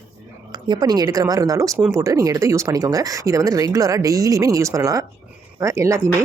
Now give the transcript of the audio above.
எப்போ நீங்கள் எடுக்கிற மாதிரி இருந்தாலும் ஸ்பூன் போட்டு நீங்கள் எடுத்து யூஸ் பண்ணிக்கோங்க. இதை வந்து ரெகுலராக டெய்லியுமே நீங்கள் யூஸ் பண்ணலாம். எல்லாத்தையுமே.